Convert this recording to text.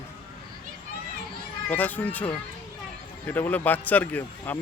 কথা শুনছো? এটা বলে বাচ্চার গেম। আমি।